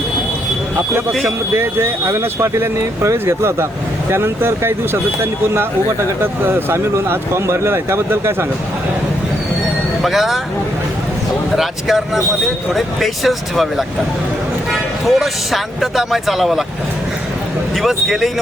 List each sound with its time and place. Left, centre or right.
0.8 s speech: right
6.4 s speech: right
10.0 s speech: centre
11.5 s speech: centre
17.8 s speech: centre